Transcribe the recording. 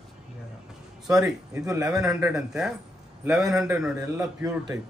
ಸಾರಿ, ಇದು 1100 ಅಂತೆ. 1100 ನೋಡಿ, ಎಲ್ಲ ಪ್ಯೂರ್ ಟೈಪ್.